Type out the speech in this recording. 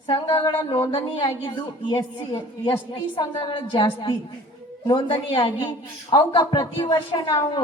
ಸಂಘಗಳ ನೋಂದಣಿಯಾಗಿದ್ದು SC ST ಸಂಘಗಳು ಜಾಸ್ತಿ ನೋಂದಣಿಯಾಗಿ ಅವಕ್ಕೆ ಪ್ರತಿ ವರ್ಷ ನಾವು.